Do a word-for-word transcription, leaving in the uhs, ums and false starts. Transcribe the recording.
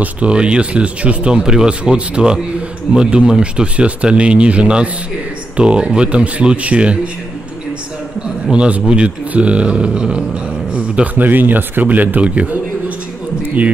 Что если с чувством превосходства мы думаем, что все остальные ниже нас, то в этом случае у нас будет э, вдохновение оскорблять других. И